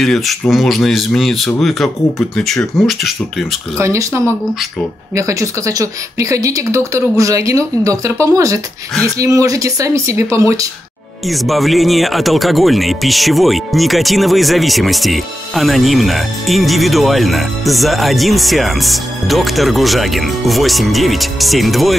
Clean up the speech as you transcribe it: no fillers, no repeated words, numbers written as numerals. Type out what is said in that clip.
Верят, что можно измениться. Вы, как опытный человек, можете что-то им сказать? Конечно, могу. Что? Я хочу сказать, что приходите к доктору Гужагину, доктор поможет, если можете сами себе помочь. Избавление от алкогольной, пищевой, никотиновой зависимости. Анонимно, индивидуально, за один сеанс. Доктор Гужагин. 8 9 7 2.